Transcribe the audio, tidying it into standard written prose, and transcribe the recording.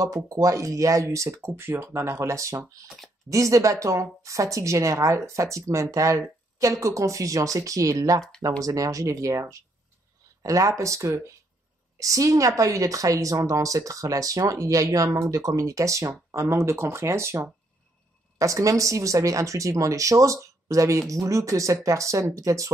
Pourquoi il y a eu cette coupure dans la relation. 10 des bâtons, fatigue générale, fatigue mentale, quelques confusions, ce qui est là dans vos énergies, les vierges. Là, parce que s'il n'y a pas eu de trahison dans cette relation, il y a eu un manque de communication, un manque de compréhension. Parce que même si vous savez intuitivement les choses, vous avez voulu que cette personne peut-être soit